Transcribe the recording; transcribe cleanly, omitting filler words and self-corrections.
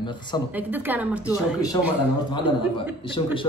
Meeqa sano? Laakiin dadkaana marti waaye. Ishoonka ishoon ma dhana horta, maxaa dhana aba ishoonka.